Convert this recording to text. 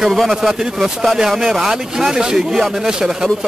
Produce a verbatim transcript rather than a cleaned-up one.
כמובן נצרת עילית רצתה להמר על כנעני שהגיע מנשר, החלוץ.